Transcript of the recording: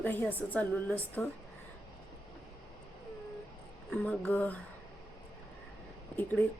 काही असं चाललेलं असतं. मग इकडे.